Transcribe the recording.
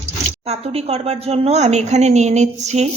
পাতুরি করবার জন্য আমি এখানে নিয়ে নিচ্ছি।